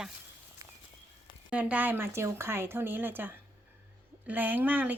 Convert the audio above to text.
เพื่อนได้มาเจียวไข่เท่านี้เลยจ้ะ แรงมากเลย